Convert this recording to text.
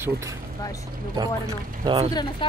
Sutra. Važi, dogovoreno. Da. Sutra.